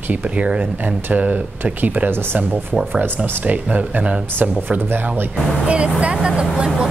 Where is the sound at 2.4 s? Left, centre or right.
Right.